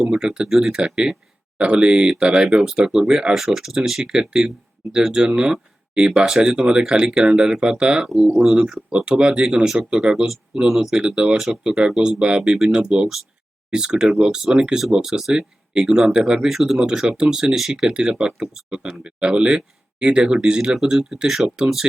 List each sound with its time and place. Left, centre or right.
0.0 s speech: centre